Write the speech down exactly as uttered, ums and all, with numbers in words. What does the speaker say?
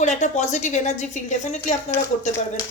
করে একটা positive energy feel definitely আপনারা করতে পারবেন।